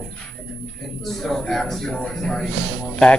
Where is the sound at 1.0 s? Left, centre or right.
Centre.